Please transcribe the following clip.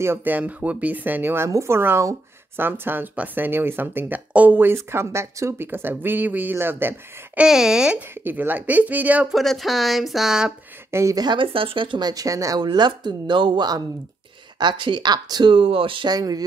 Of them would be Sanyo. I move around sometimes, but Sanyo is something that I always come back to because I really, really love them. And if you like this video, put a thumbs up. And if you haven't subscribed to my channel, I would love to know what I'm actually up to or sharing with you.